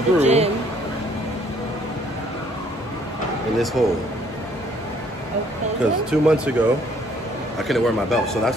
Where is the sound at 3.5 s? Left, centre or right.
Centre.